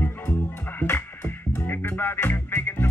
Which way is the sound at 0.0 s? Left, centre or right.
Left.